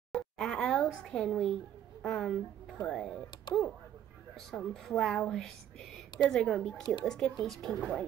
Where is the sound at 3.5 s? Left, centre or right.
Left.